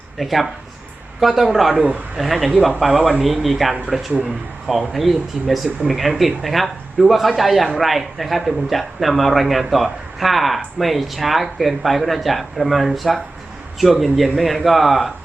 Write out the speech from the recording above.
นะครับ ก็ต้องรอดูนะฮะอย่างที่บอกไปว่าวันนี้มีการประชุมของทั้ง 20 ทีมในศึกพรีเมียร์ลีกอังกฤษนะครับ ดูว่าเขาจะอย่างไรนะครับเดี๋ยวผมจะนำมารายงานต่อ ถ้าไม่ช้าเกินไปก็น่าจะประมาณสักช่วงเย็นๆ ไม่งั้นก็